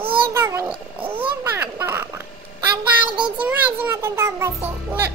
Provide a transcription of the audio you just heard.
ଇଏ ଦବନି। ଇଏ ବାବା ବାବା, ତାକୁ ଗାଳି ଦେଇଛି ମୁଁ ଆଜି, ମତେ ଦବ ସେ ନା।